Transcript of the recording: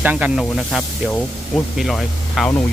ตั้งกันหนูนะครับ เดี๋ยวอุ๊ยมีรอยเท้าหนู